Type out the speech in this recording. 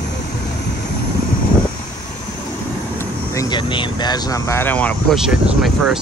Didn't get name badge number. I didn't want to push it. This is my first